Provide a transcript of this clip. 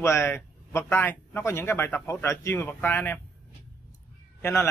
Về vật tay, nó có những cái bài tập hỗ trợ chuyên về vật tay anh em. Cho nên là.